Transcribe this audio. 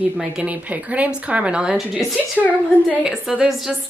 Feed my guinea pig. Her name's Carmen. I'll introduce you to her one day. So there's just